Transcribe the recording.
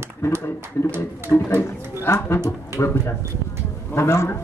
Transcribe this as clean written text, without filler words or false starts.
Pinduka hivi, pinduka hivi, pinduka hivi. Ah, huku wewe kuja. Umeona?